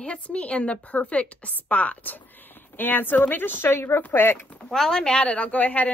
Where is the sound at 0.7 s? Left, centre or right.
Left.